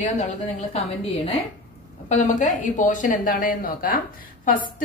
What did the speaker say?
എന്നുള്ളത് നിങ്ങൾ കമന്റ് ചെയ്യണേ. അപ്പൊ നമുക്ക് ഈ പോർഷൻ എന്താണ് എന്ന് നോക്കാം. ഫസ്റ്റ്.